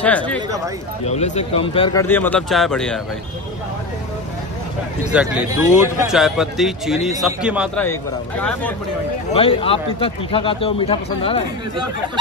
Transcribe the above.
है येवले से कंपेयर कर दिया, मतलब चाय बढ़िया है भाई। एग्जैक्टली, दूध, चाय पत्ती, चीनी सबकी मात्रा एक बराबर। चाय बहुत बढ़िया है भाई। आप इतना तीखा खाते हो, मीठा पसंद आ रहा है?